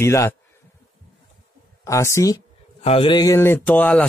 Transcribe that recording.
Así, agréguenle todas las